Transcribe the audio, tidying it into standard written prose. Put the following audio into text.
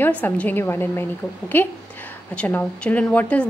और समझेंगे one and many को। ओके, अच्छा, now children, what is